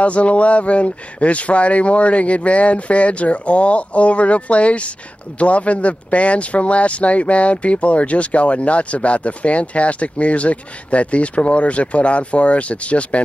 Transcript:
2011. It's Friday morning, and man, fans are all over the place, loving the bands from last night, man. People are just going nuts about the fantastic music that these promoters have put on for us. It's just been